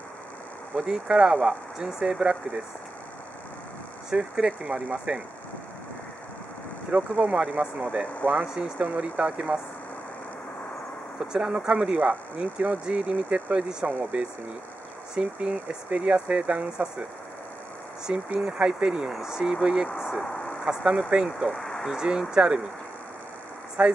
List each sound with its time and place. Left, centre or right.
0.7 s speech: centre
4.1 s speech: centre
6.9 s speech: right
7.4 s speech: right
8.2 s speech: left
8.7 s speech: right
11.1 s speech: centre
11.6 s speech: right
13.8 s speech: right
18.1 s speech: right
18.4 s speech: centre
21.5 s a sound: centre
21.8 s speech: centre
23.8 s speech: right